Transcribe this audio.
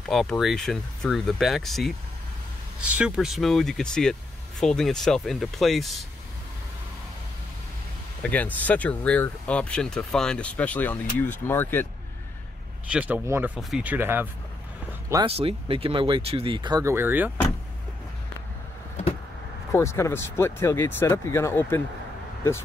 Operation through the back seat. Super smooth. You can see it folding itself into place. Again, such a rare option to find, especially on the used market. Just a wonderful feature to have. Lastly, making my way to the cargo area. Of course, kind of a split tailgate setup. You're going to open this